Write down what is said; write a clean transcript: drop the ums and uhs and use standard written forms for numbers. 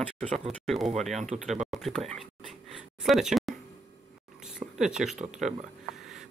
Znači, u svakom slučaju ovu varijantu treba pripremiti. Sledeće što treba